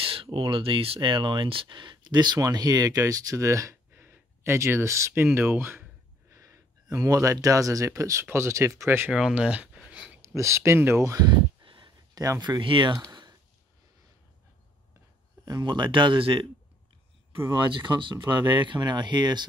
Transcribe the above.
All of these airlines. This one here goes to the edge of the spindle, and what that does is it puts positive pressure on the spindle down through here, and what that does is it provides a constant flow of air coming out of here.